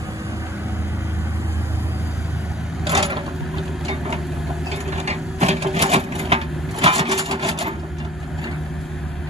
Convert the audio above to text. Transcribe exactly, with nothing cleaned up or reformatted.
(no speech)